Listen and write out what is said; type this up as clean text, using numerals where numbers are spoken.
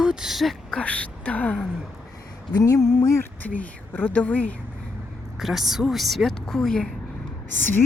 Тут же каштан, в нім мир твій родовий, красу святкує світ.